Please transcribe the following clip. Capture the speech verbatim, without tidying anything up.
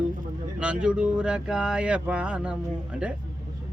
నంజుడూరకాయ పానము అంటే.